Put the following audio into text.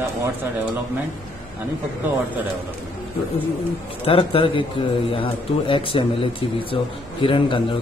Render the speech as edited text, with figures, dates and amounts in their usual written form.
वॉर्डचा development आणि फक्त वॉर्डचा development. Tarak, Tarak, एक ह्या तूं एक्स MLA थिवीचो किरण कांदोळकर.